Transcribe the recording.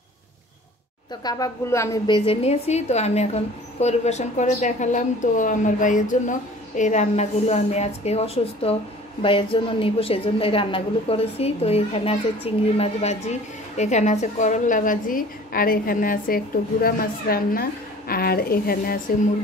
তো কাবাবগুলো আমি ভেজে নিয়েছি। তো আমি এখন পরিবেশন করে দেখালাম। তো আমার ভাইয়ের জন্য এই রান্নাগুলো আমি আজকে অসুস্থ ভাইয়ের জন্য নিব, সেজন্য এই রান্নাগুলো করেছি। তো এখানে আছে চিংড়ি মাছ ভাজি, এখানে আছে করলা ভাজি, আর এখানে আছে একটু গুঁড়া মাছ রান্না, আর এখানে আছে মুরগি।